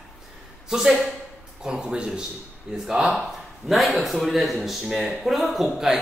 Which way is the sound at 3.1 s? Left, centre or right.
Centre.